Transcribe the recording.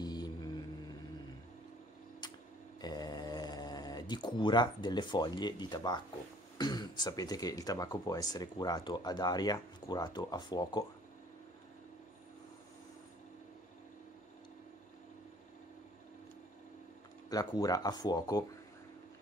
cura delle foglie di tabacco. Sapete che il tabacco può essere curato ad aria, curato a fuoco. La cura a fuoco